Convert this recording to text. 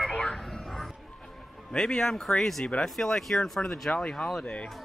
Maybe I'm crazy, but I feel like here in front of the Jolly Holiday,